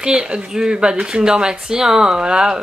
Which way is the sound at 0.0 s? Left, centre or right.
Right.